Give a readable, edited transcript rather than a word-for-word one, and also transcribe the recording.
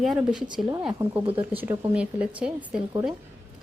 আরও বেশি ছিল, এখন কবুতর কিছুটা কমিয়ে ফেলেছে সেল করে।